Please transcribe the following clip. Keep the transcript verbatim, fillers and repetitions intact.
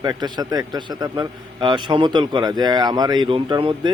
একটার সাথে একটার সাথে আপনার সমতল করা, যে আমার এই রুমটার মধ্যে।